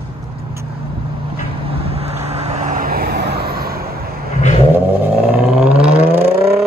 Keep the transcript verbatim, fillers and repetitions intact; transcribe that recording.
(no speech)